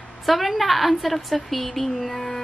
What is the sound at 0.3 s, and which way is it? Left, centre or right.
A woman's voice, centre.